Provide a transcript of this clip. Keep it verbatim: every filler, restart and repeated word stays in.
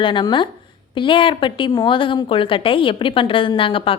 நம்ம பிள்ளையார்பட்டி மோதகம் கொழுக்கட்டை எப்படி பண்ணுறதுன்னு தாங்க பார்க்க.